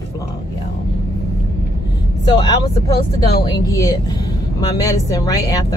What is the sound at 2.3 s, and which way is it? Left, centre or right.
Speech, centre.